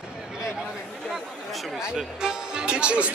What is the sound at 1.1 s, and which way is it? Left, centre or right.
Chatter, centre.